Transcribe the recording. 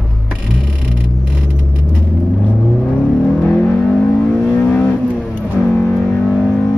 (no speech)